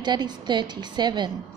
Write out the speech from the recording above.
Daddy's 37.